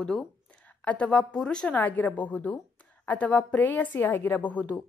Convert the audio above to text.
ಅಥವಾ ಪುರುಷನಾಗಿರಬಹುದು ಅಥವಾ ಪ್ರೇಯಸಿಯಾಗಿರಬಹುದು.